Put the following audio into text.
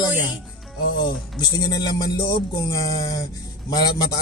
Talaga. Oo. Gusto niyo ng laman loob kung mataas.